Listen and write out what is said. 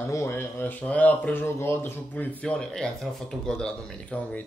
Noi adesso ha preso gol su punizione, ragazzi, hanno fatto il gol della domenica, non.